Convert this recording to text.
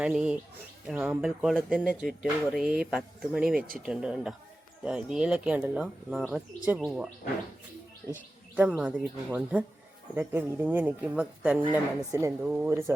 ഞാൻ ഈ ആമ്പൽക്കുളത്തിന്റെ ചുറ്റും കുറേ 10 മണി വെച്ചിട്ടുണ്ട് കണ്ടോ. ഇതിലൊക്കെ ഉണ്ടല്ലോ നിറച്ച് പൂവാണ്, ഇഷ്ടം മാതിരി പൂവുണ്ട്. ഇതൊക്കെ വിരിഞ്ഞ് നിൽക്കുമ്പോൾ തന്നെ മനസ്സിന് എന്തോ ഒരു.